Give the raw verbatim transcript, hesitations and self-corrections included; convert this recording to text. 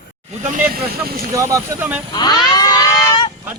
હું તમને એક પ્રશ્ન પૂછું, જવાબ આપશો તમે?